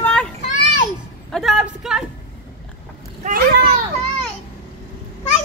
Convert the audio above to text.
Var. Kay. Hadi abisi kay. Kay. Kay.